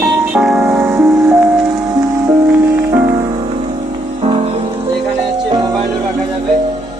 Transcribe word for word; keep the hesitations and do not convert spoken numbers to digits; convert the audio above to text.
এখানে হচ্ছে মোবাইলও রাখা যাবে।